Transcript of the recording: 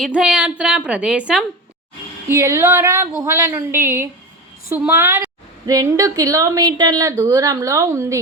తీర్థయాత్రా ప్రదేశం ఎల్లోరా గుహల నుండి సుమారు 2 కిలోమీటర్ల దూరంలో ఉంది.